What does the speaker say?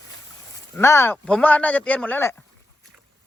ผมว่าน่าจะเตียนหมดแล้วแหละ